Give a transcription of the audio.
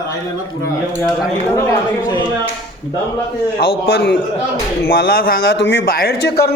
राहिला ना पुरा. एवढं वाक्य बोललो ना, दम लागते. अहो, पण मला सांगा, तुम्ही बाहेरचे.